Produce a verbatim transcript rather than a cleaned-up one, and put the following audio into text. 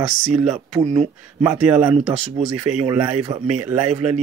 Fasil pou nou. Maten la nou ta sipoze fè yon live, men live lan li.